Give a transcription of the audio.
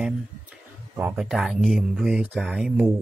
Em có cái trải nghiệm về cái mũ.